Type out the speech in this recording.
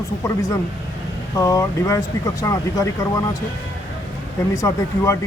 Supervision DYSP કક્ષાના અધિકારી કરવાના છે. તેમની સાથે ક્યુઆરટી.